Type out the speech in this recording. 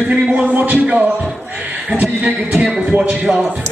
Any more than what you got until you get content with what you got.